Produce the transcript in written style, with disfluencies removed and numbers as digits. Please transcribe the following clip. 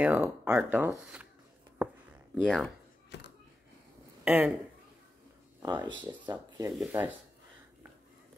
Art Dolls. Yeah. And, oh, it's just so cute, you guys.